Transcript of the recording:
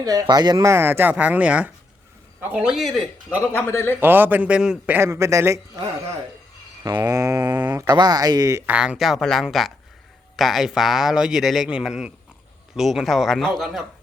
นี่แหละ ฝายันมาเจ้าพังเนี่ยเหรอ เอาของ120ดิเราต้องทำให้ได้เล็ก อ๋อเป็นให้มันเป็นไดเล็ก ใช่ อ๋อแต่ว่าไออ่างเจ้าพลังกะไอฝา120ไดเล็กนี่มันรูมันเท่ากันไหม เท่ากันครับ